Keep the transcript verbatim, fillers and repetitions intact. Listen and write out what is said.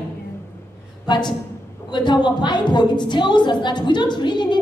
But with our Bible, it tells us that we don't really need.